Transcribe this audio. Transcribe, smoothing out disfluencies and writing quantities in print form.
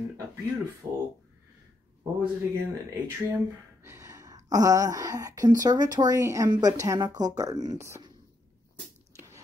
A beautiful, what was it again? An atrium? Conservatory and botanical gardens.